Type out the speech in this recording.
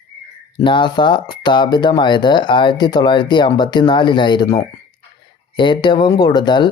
NASA സ്ഥാപിതമായത് 1954-ലായിരുന്നു. ഏറ്റവും കൂടുതൽ